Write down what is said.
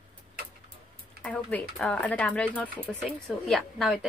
I hope, wait, the camera is not focusing, so yeah, now it